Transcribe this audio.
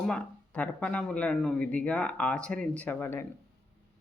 తర్పణములను విధిగా ఆచరించవలెను.